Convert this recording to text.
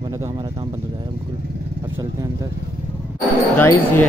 वरना तो हमारा काम बंद हो जाएगा बिल्कुल। अब चलते हैं अंदर। गाइस ये।